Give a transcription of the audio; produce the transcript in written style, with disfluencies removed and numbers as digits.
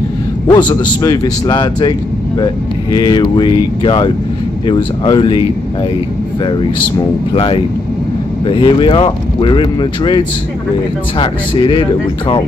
Wasn't the smoothest landing, but here we go. It was only a very small plane. But here we are, we're in Madrid, we're taxiing in, and we can't